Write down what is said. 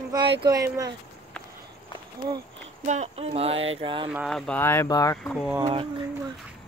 Bye, Grandma. Bye. Bye, Grandma. Bye, Barkwalk.